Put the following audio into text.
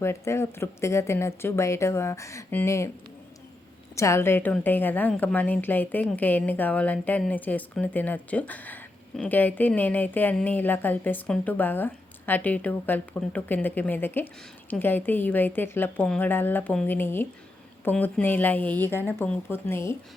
పెడితే తృప్తిగా తినచ్చు. బయట అన్నీ చాలా రేటు ఉంటాయి కదా, ఇంకా మన ఇంట్లో అయితే ఇంకా ఎన్ని కావాలంటే అన్నీ చేసుకుని తినచ్చు. ఇంకా అయితే నేనైతే అన్నీ ఇలా కలిపేసుకుంటూ బాగా అటు ఇటు కలుపుకుంటూ కిందకి మీదకి. ఇంకా అయితే ఇవైతే ఇట్లా పొంగడాల్లా పొంగినాయి, పొంగుతున్నాయి, ఇలా వేయగానే పొంగిపోతున్నాయి.